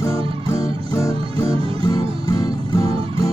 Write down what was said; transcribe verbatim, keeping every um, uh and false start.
(no speech)